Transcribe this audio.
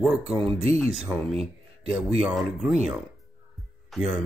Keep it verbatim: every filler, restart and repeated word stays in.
Work on these, homie, that we all agree on. You know what I mean?